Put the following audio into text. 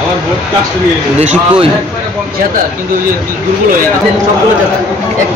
দেশি কই? জেতা, কিন্তু ওই যে দুর্বল হয়ে গেছে সবগুলো জেতা।